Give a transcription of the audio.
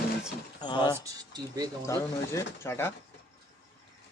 First tea break. দারুণ হয়েছে চাটা।